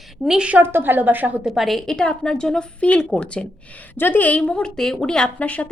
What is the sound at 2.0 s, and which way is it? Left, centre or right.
A woman's voice, centre.